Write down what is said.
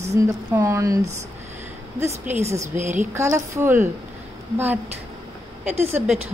In the ponds. This place is very colorful, but it is a bit